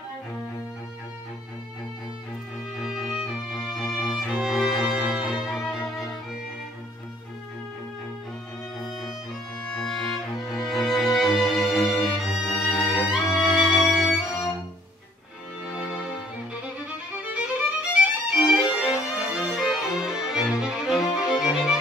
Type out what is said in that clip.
(no speech)